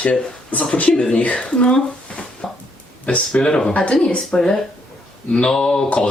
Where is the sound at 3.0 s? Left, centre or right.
Left.